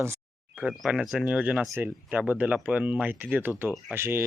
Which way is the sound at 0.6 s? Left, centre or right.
Centre.